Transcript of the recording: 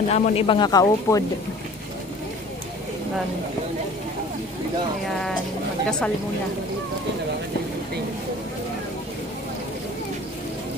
Amon iba nga kaupod. Yan. Ayan, magdasal muna.